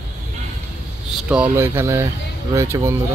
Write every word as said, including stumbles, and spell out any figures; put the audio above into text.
স্টলও এখানে রয়েছে বন্ধুরা।